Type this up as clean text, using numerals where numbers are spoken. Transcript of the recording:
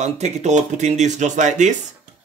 And take it out, put in this just like this.